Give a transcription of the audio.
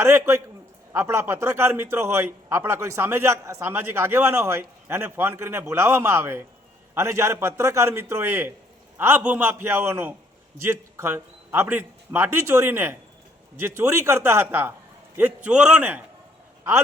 જ્યારે કોઈક આપણા પત્રકાર મિત્રો હોય, આપણા કોઈ સામાજિક આગેવાનો હોય, એને ફોન કરીને બોલાવવામાં આવે અને જ્યારે પત્રકાર મિત્રોએ આ ભૂમાફિયાઓનો જે આપણી માટી ચોરીને જે ચોરી કરતા હતા એ ચોરોને આ